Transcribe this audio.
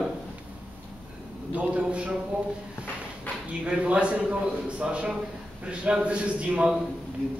Daughter of Sharko, Igor Vlasenko, Sasha Pryshlyak. This is Dima.